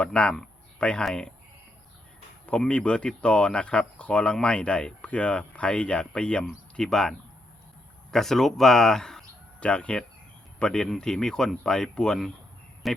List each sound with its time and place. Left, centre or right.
0.0 s speech: left
2.6 s speech: left
9.6 s speech: left
12.8 s speech: centre